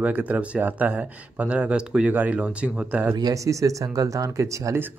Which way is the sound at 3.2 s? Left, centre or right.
Right.